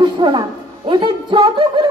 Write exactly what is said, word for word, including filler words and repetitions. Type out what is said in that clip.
সোনা, এদের যতগুলো।